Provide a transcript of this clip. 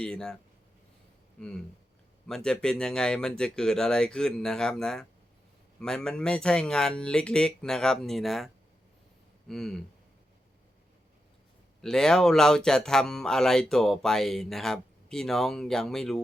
นะ มันจะเป็นยังไงมันจะเกิดอะไรขึ้นนะครับนะ มันไม่ใช่งานเล็กๆนะครับนี่นะ แล้วเราจะทำอะไรต่อไปนะครับ พี่น้องยังไม่รู้